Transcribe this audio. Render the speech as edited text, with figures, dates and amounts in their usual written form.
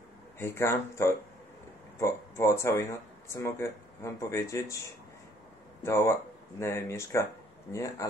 Hejka, to po całej nocy mogę wam powiedzieć, to ładne mieszkanie, ale.